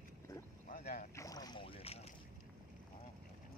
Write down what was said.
Má ra kiếm mồi liền ha. Đó.